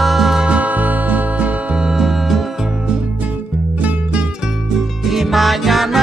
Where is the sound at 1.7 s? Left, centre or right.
Centre.